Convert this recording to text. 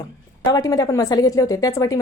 त्या वाटीमध्ये आपण मसाले घेतले होते त्याच वाटीमध्ये.